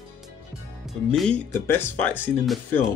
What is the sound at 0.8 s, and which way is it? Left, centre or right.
Speech, centre.